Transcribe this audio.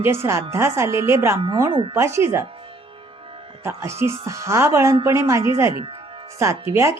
म्हणजे श्राद्धास आलेले ब्राह्मण उपाशी जात. आता अशी 6 बाळंतपणे माझी झाली. सातव्या.